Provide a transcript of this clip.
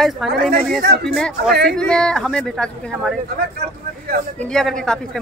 Finally मैं भी है सीपी में, और सीपी में हमें भेटा चुके हैं हमारे इंडिया करके काफ़ी।